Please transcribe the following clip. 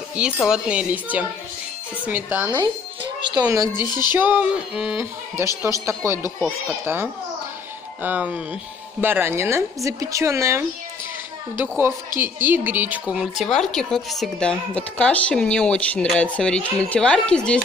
И салатные листья со сметаной. Что у нас здесь еще? Да что ж такое духовка-то, а? Баранина запеченная в духовке и гречку в мультиварке, как всегда. Вот каши мне очень нравится варить в мультиварке. Здесь